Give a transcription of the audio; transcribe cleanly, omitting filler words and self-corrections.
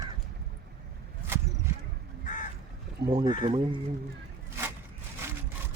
Monitor.